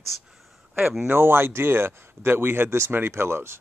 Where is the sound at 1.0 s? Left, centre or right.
Right.